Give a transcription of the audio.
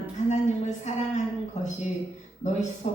하나님을 사랑하는 것이 너희.